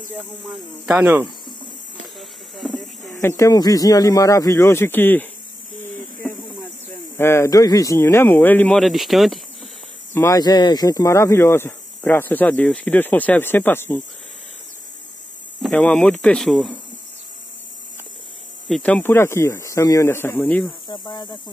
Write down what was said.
Tá não. A gente tem um vizinho ali maravilhoso que... É, dois vizinhos, né, amor? Ele mora distante, mas é gente maravilhosa. Graças a Deus. Que Deus conserve sempre assim. É um amor de pessoa. E estamos por aqui, ó, sameando essas manivas.